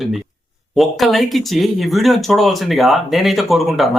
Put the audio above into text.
ఒక్క లైక్ ఇచ్చి ఈ వీడియోని చూడవలసిందిగా నేనైతే కోరుకుంటాను.